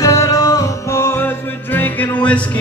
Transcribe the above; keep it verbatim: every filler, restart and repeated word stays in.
Good old boys were drinking whiskey.